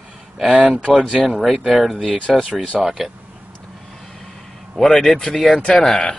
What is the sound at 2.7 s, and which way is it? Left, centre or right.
Mantra, centre.